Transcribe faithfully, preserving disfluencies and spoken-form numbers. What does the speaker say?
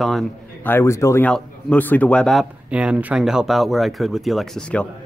I was building out mostly the web app and trying to help out where I could with the Alexa skill.